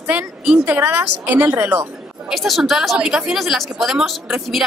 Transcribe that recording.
Estén integradas en el reloj. Estas son todas las aplicaciones de las que podemos recibir.